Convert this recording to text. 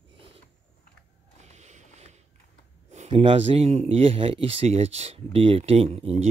नाज़रीन, ये है ECH D18 engine.